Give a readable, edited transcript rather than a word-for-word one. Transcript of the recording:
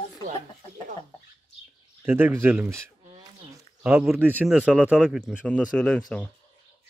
Varmış biliyor musun? Ne de güzelmiş. Ha burada içinde salatalık bitmiş. Onu da söyleyeyim sana.